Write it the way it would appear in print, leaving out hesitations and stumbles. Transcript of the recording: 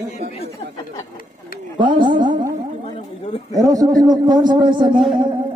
First, ero shooting lok first prize eme.